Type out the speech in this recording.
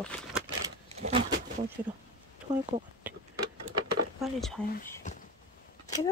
아, 어지러. 토할 것 같아. 빨리 자야지.